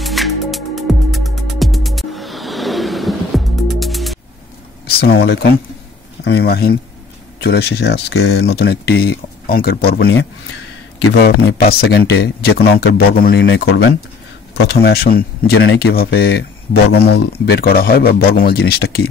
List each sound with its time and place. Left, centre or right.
0.0 s music: centre
4.8 s speech: left
11.2 s speech: left